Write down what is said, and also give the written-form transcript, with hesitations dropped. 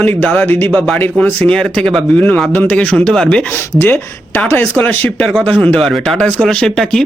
অনেক দাদা দিদি বা বাড়ির কোনো সিনিয়র থেকে বা বিভিন্ন মাধ্যম থেকে শুনতে পারবে যে টাটা স্কলারশিপটার কথা শুনতে পারবে। টাটা স্কলারশিপটা কি?